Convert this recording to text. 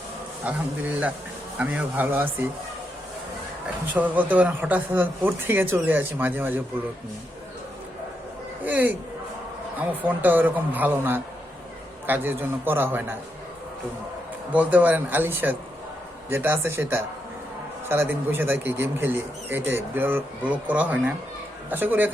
আলহামদুলিল্লাহ, আমিও ভালো আছি। এখন সবাই বলতে পারেন হঠাৎ হঠাৎ পড় থেকে চলে আসি মাঝে মাঝে ব্লগ নিয়ে। এই আমার ফোনটা ওরকম ভালো না, কাজের জন্য করা হয় না। তো বলতে পারেন আলিশা যেটা আছে সেটা, সারাদিন বসে থাকি, গেম খেলি, এটাই, ব্লগ করা হয় না। আশা করি।